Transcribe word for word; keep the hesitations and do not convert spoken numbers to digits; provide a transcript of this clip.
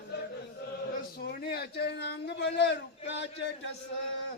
सोन्याचे नांग भले रुपयाचे ठस.